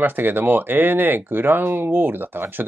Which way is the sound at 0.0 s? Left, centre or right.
Right.